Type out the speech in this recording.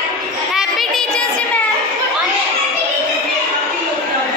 Happy Teachers Day, ma'am.